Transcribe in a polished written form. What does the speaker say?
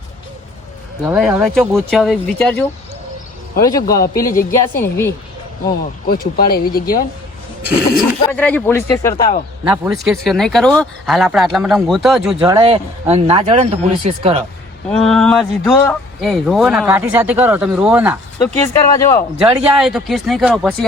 હવે ચો ગોતશે, હવે વિચારજો. હવે જો પેલી જગ્યા છે ને એવી, કોઈ છુપાડે એવી જગ્યા હોય ને, પોલીસ કેસ કરતા આવો. ના, પોલીસ કેસ નહીં કરવો. હાલ આપણે આટલા માટે ગોતો, જો જડે અને ના જડે ને તો પોલીસ કેસ કરો. માં સીધો. એ રો ના, કાઠી સાથે કરો તમે, રો ના. તો કેસ કરવા જવો. જડ જાય તો કેસ નહીં કરો પછી.